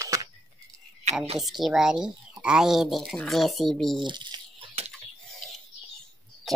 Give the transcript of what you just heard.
अब किसकी बारी आई? देखो जेसीबी।